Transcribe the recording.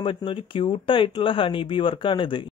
പറ്റുന്ന ഒരു ക്യൂട്ടായിട്ടുള്ള honey B വർക്കാണിത്.